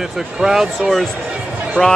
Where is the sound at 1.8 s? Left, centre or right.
Centre.